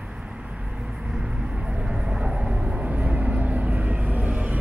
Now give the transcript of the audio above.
(no speech)